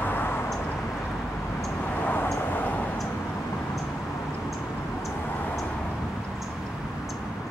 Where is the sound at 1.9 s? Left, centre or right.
Left.